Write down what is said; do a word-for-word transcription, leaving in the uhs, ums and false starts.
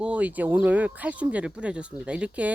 이제 오늘 칼슘제를 뿌려줬습니다. 이렇게.